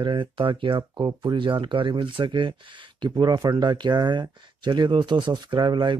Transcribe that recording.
रहें ताकि आपको पूरी जानकारी मिल सके कि पूरा फंडा क्या है। चलिए दोस्तों, सब्सक्राइब लाइक।